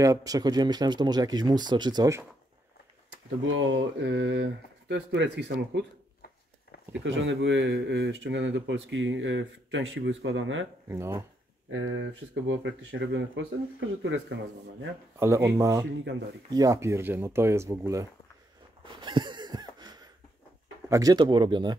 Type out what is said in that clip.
Ja przechodziłem, myślałem, że to może jakieś Musso czy coś. To było... To jest turecki samochód. Tylko że one były ściągane do Polski, w części były składane. No. Wszystko było praktycznie robione w Polsce, no tylko że turecka nazwa, no nie? Ale on ma... Silnik Andari. Ja pierdzie, no to jest w ogóle... A gdzie to było robione?